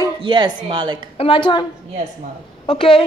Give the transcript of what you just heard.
Yes, Malik. At nighttime? Yes, Malik. Okay.